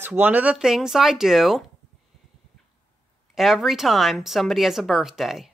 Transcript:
It's one of the things I do every time somebody has a birthday.